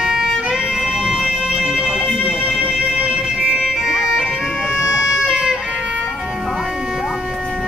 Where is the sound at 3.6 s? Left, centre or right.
Centre.